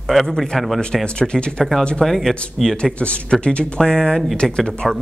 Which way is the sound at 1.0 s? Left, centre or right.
Left.